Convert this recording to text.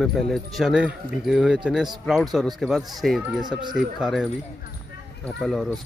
पहले चने, भिगे हुए चने, स्प्राउट्स और उसके बाद सेब, ये सब सेब खा रहे हैं अभी, एप्पल और उस।